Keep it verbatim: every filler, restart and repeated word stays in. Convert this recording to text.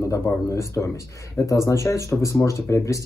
На добавленную стоимость. Это означает, что вы сможете приобрести